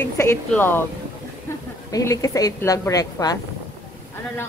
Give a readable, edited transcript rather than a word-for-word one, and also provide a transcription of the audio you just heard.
Sa itlog. Mahilig ka sa itlog breakfast? Ano lang.